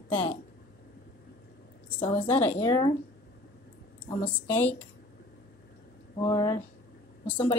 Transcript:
That. So is that an error, a mistake, or was somebody